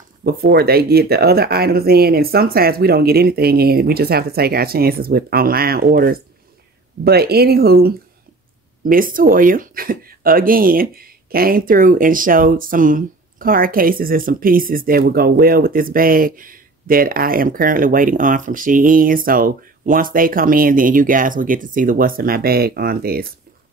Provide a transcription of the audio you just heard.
before they get the other items in. And sometimes we don't get anything in. We just have to take our chances with online orders. But anywho, Miss Toya, again, came through and showed some card cases and some pieces that would go well with this bag that I am currently waiting on from Shein. So once they come in, then you guys will get to see the what's in my bag on this.